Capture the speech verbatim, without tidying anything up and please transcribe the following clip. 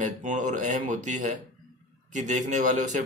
महत्वपूर्ण और अहम होती है कि देखने वाले उसे।